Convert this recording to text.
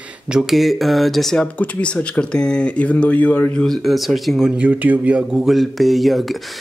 जो कि जैसे आप कुछ भी सर्च करते हैं, even though you are searching on YouTube या गूगल पे या।